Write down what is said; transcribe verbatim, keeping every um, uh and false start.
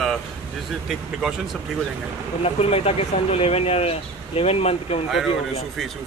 Just take precaution, सब ठीक हो जाएंगे। तो नकुल मेहता के सन जो eleven year eleven month के, उनको भी हो गया। सूफी।